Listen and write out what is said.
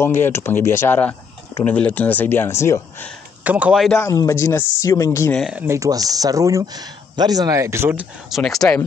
Tupange biashara, tuone vile tunaweza saidiana, si ndio? Kama kawaida, majina sio mengine, naitwa Sarunyu. That is another episode. So next time.